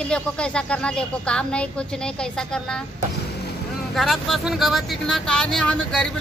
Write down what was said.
देखो कैसा करना, देखो काम नहीं, कुछ नहीं, कैसा करना। घरात बसून गवत विकणार काय नाही, आम्ही गरीब.